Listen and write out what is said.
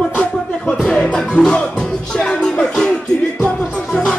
הקונספט הזה חוצה את הגבולות שאני מכיר, כי מכל מה ששמעתי.